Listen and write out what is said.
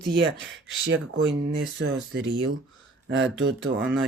Є ще какой не созрел. Тут воно.